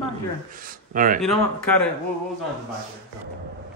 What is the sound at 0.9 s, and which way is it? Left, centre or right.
Speech, right.